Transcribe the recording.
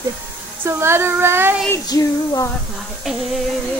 So let it rain, you are my